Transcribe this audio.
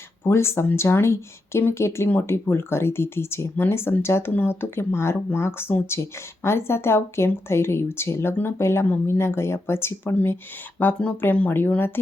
ભૂલ સમજાણી કે મેં કેટલી મોટી ભૂલ કરી દીધી છે. મને સમજાતું નહોતું કે મારો વાંક શું છે, મારી સાથે આવું કેમ થઈ રહ્યું છે. લગ્ન પહેલાં મમ્મીના ગયા પછી પણ મેં બાપનો પ્રેમ મળ્યો નથી.